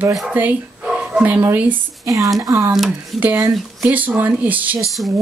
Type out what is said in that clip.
Birthday memories. And then this one is just